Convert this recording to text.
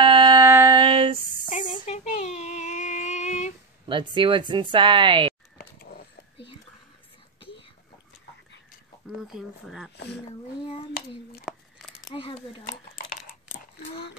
Let's see what's inside. I'm looking for that. And a lamb, and I have a dog.